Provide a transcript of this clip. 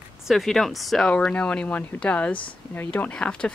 So if you don't sew or know anyone who does, you know, you don't have to